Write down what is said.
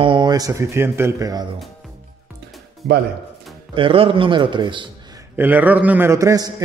No es eficiente el pegado. Vale, error número 3. El error número 3